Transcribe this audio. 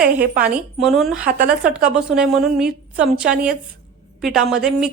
हे पाणी, म्हणून हाताला चटका बसू नये म्हणून मी चमच्यानेच पिठामध्ये मिक्स.